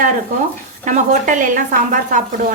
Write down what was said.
இருக்கும். நம்ம ஹோட்டல் எல்லாம் சாம்பார் சாப்பிடுவோம்.